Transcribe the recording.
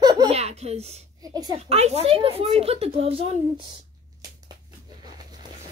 Yeah, because Except I say before we put the gloves on, it's.